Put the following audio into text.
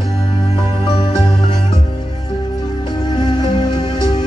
(no speech)